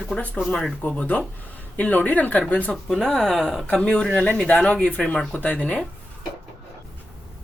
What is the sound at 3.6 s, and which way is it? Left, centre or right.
Speech, left.